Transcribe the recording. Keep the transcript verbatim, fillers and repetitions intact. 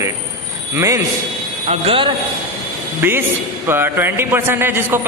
Means अगर बीस twenty percent है जिसको।